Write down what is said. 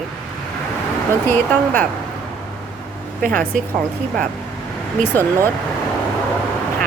บางทีต้องแบบ ไปหาซื้อของที่แบบ มีส่วนลด